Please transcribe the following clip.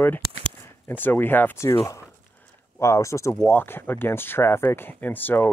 And so we have to, we're supposed to walk against traffic. And so